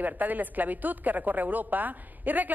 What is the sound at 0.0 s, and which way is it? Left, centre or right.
A woman's voice, right.